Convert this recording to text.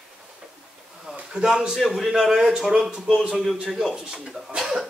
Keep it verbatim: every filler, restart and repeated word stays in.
그 당시에 우리나라에 저런 두꺼운 성경책이 없었습니다.